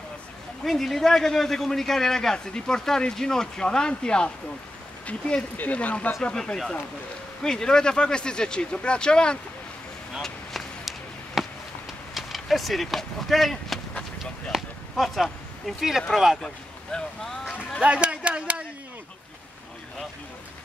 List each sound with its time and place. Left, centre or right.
0.7 s a man's voice: centre
5.6 s speech: left
6.3 s a man's voice: centre
10.2 s a sound: centre
11.4 s a sound: centre
12.1 s speech: centre
14.5 s a sound: centre
15.0 s speech: centre
16.1 s speech: centre
16.4 s speech: centre
17.8 s speech: right